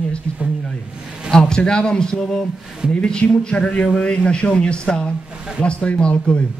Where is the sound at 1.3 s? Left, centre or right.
Centre.